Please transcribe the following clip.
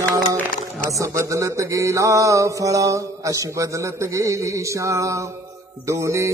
शाळा, असं बदलत गेला फळा, अशी बदलत गेली शाळा. डोले.